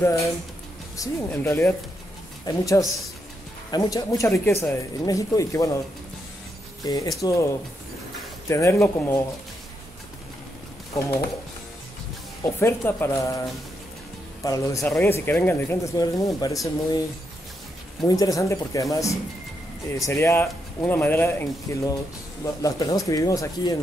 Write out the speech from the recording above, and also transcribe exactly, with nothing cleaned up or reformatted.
Sí, en realidad hay muchas, hay mucha, mucha riqueza en México y que bueno, eh, esto tenerlo como, como oferta para, para los desarrolladores y que vengan de diferentes lugares del mundo me parece muy, muy interesante, porque además eh, sería una manera en que los, las personas que vivimos aquí en